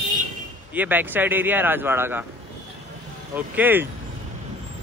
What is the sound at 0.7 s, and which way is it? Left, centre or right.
Speech, centre.